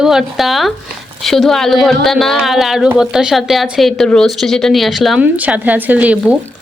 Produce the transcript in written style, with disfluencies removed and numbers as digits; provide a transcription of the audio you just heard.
ভর্তা, শুধু আলু ভর্তা না, আর আলু ভর্তার সাথে আছে এই তো রোস্ট যেটা নিয়ে আসলাম, সাথে আছে লেবু।